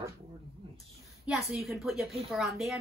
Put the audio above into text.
Cardboard? Nice. Yeah, so you can put your paper on there.